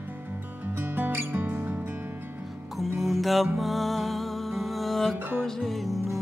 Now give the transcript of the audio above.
Kumundama.